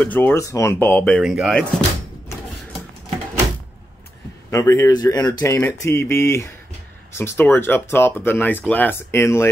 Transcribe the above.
Drawers on ball bearing guides. Over here is your entertainment TV, some storage up top with a nice glass inlay.